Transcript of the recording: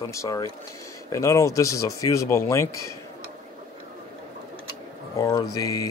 I'm sorry. And I don't know if this is a fusible link or the